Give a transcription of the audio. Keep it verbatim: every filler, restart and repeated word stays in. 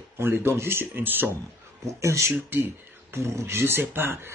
On les donne juste une somme pour insulter, pour, je sais pas.